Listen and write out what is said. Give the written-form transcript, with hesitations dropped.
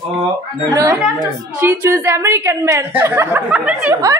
No, she choose American man.